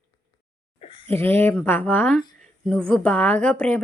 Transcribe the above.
రే బావా, నువ్వు బాగా ప్రేమ.